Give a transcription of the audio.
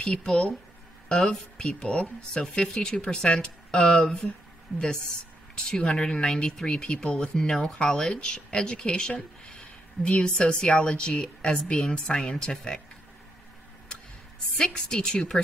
people of people, so 52% of this 293 people with no college education, view sociology as being scientific. 62%